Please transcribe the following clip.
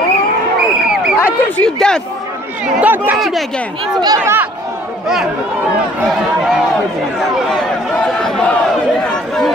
I think you deaf. Don't touch me again. Need to go back.